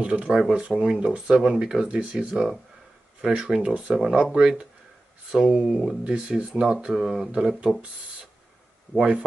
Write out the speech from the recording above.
The drivers on Windows 7, because this is a fresh Windows 7 upgrade. So this is not the laptop's Wi-Fi.